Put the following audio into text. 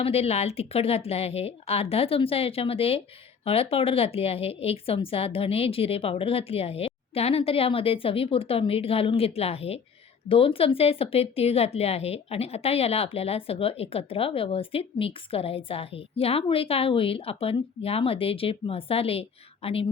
यामध्ये लाल तिखट घातलं आहे, अर्धा चमचा याच्यामध्ये हळद पावडर घातली आहे, 1 चमचा धणे जिरे पावडर घातली आहे. त्यानंतर यामध्ये चवीपुरतं मीठ घालून घेतलं आहे. 2 चमचे सफेद तीळ घातले आहे आणि आता याला आपल्याला सगळं एकत्र व्यवस्थित मिक्स करायचं आहे. यामुळे काय होईल, आपण यामध्ये जे मसाले आणि